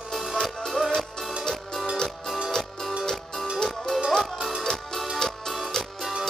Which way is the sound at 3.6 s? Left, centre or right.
Centre.